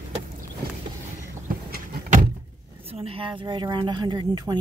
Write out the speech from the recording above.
This one has right around 120